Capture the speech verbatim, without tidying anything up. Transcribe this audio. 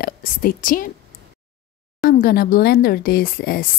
So stay tuned. I'm gonna blender this as